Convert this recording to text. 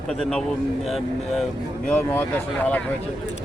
আপনাদের নব মেয়র মহোদয়ের সঙ্গে আলাপ হয়েছে।